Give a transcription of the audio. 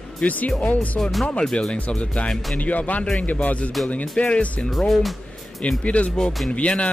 You see also normal buildings of the time, and you are wondering about this building in Paris, in Rome, in Petersburg, in Vienna.